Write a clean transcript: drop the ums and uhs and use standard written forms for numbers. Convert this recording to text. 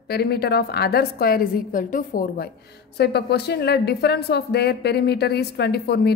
Perimeter of other square is equal to 4y. So இப்போ கொஸ்டினில் difference of their perimeter is 24.